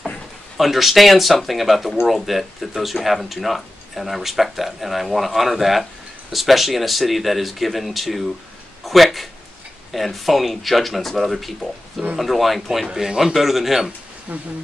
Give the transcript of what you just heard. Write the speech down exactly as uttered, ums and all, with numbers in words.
understand something about the world that, that those who haven't do not. And I respect that, and I want to honor that, especially in a city that is given to quick and phony judgments about other people. The underlying point being, I'm better than him.